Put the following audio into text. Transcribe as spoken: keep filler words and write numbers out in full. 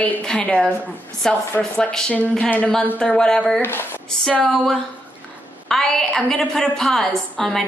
Kind of self-reflection kind of month or whatever. So I am gonna put a pause on my